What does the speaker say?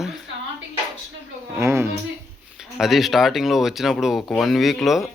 అది స్టార్టింగ్లో వచ్చినప్పుడు ఒక 1 వీక్లో.